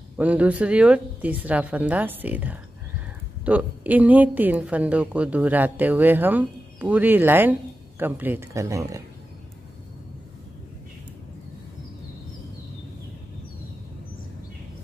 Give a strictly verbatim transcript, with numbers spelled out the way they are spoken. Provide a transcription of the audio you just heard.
उन दूसरी ओर तीसरा फंदा सीधा। तो इन्हीं तीन फंदों को दोहराते हुए हम पूरी लाइन कंप्लीट कर लेंगे।